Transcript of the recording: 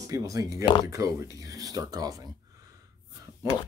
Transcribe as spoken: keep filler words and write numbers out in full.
People think you got the COVID, you start coughing. Well,